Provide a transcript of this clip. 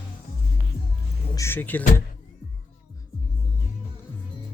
Şu şekilde.